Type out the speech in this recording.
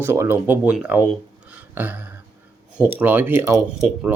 ส่วนหลวงพ่อบุญเอา600พี่เอา